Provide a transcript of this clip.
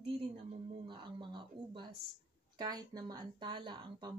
Hindi rin namumunga ang mga ubas kahit na maantala ang.